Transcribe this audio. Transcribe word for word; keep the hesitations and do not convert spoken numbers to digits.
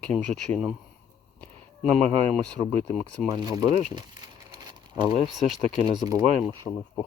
Таким же чином. Намагаємось робити максимально обережно, але все ж таки не забуваємо, що ми в